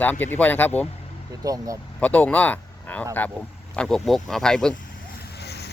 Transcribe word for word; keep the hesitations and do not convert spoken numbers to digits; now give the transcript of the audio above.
สามเจ็ดที่พ่อยังครับผม คือตรงครับ พอตรงเนาะเอาครับผมบ้านกกบกเอาไผ่เบิ้ง